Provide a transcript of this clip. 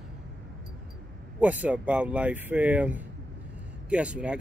What's up, About Life fam? Guess what I